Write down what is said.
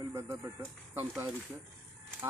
ബന്ധപ്പെട്ട് സംസാരിച്ച്.